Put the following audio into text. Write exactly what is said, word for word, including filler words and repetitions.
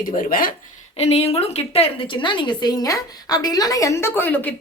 வருவேன். நீங்களும் கிட்ட இருந்துச்சுன்னா நீங்கள் செய்யுங்க. அப்படி இல்லைன்னா எந்த கோயிலும் கிட்ட.